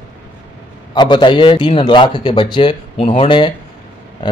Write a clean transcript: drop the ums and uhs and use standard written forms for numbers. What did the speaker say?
अब बताइए, 3 लाख के बच्चे उन्होंने।